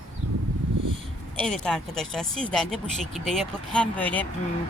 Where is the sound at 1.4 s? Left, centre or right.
Centre.